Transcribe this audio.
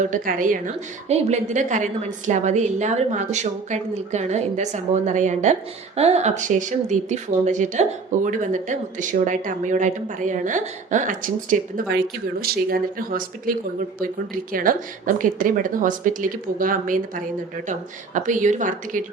തൊട്ട് കരയാണ്. ഇവളെന്തിനാ കരയെന്ന് മനസ്സിലാവാതെ എല്ലാവരും ആകെ ഷോക്കായിട്ട് നിൽക്കുകയാണ്, എന്താ സംഭവം എന്നറിയാണ്ട്. ശേഷം ദീപ്തി ഫോൺ വെച്ചിട്ട് ഓടി വന്നിട്ട് മുത്തശ്ശിയോടായിട്ട് അമ്മയോടായിട്ടും പറയാണ്, അച്ഛൻ സ്റ്റെപ്പിന്ന് വഴിക്ക് വീണു, ശ്രീകാന്തേട്ടൻ ഹോസ്പിറ്റലിലേക്ക് പോയിക്കൊണ്ടിരിക്കുകയാണ്, നമുക്ക് എത്രയും പെട്ടെന്ന് ഹോസ്പിറ്റലിലേക്ക് പോകാം അമ്മയെന്ന് പറയുന്നുണ്ട് കേട്ടോ. അപ്പോൾ ഈ ഒരു വാർത്ത കേട്ടിട്ട്.